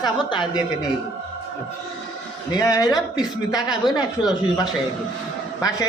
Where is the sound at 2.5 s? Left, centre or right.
Centre.